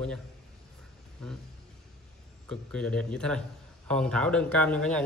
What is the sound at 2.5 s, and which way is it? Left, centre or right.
A man's voice, centre.